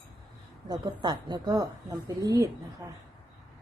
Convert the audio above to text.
เราก็ตัดแล้วก็นำไปรีดนะคะ